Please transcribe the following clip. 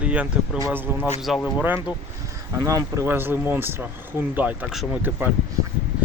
Клієнти привезли, у нас взяли в оренду, а нам привезли монстра Hyundai. Так що ми тепер.